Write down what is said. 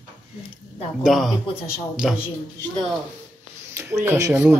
Da, cu un picuț așa o prăjim și dă ulei. Ca și alun.